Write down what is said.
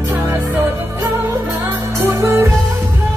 ถ้าสดเข้ามาพูดว่ารัก